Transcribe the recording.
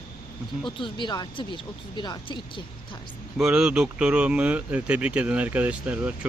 31 artı 1, 31 artı 2 tarzında. Bu arada doktorumu tebrik eden arkadaşlar var. Çok